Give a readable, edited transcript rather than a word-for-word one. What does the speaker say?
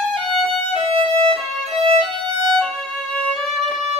(no speech)